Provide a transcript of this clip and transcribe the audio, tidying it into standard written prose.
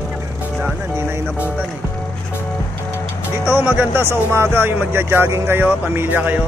Wala na, hindi na inabutan eh. Dito maganda sa umaga, yung magja-jogging kayo, pamilya kayo.